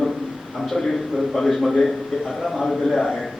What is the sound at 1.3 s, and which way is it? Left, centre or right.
A man's voice, centre.